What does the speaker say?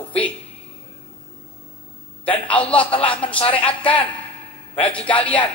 Fih. Dan Allah telah mensyariatkan bagi kalian.